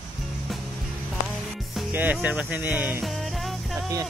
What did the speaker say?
Oke, sebelah sini. Kakinya.